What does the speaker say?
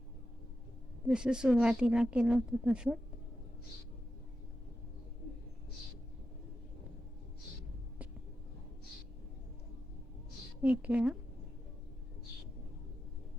जसं सुरुवातीला केलं होतं तसं. एक वेळा.